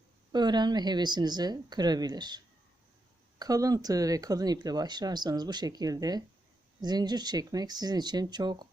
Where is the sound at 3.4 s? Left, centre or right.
Centre.